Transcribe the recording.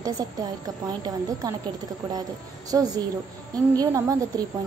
Intersect ஆகிருக்க பாயிண்ட்டை வந்து கணக்கு எடுத்துக்க கூடாது. ஸோ 0. இங்கேயும் நம்ம அந்த 3.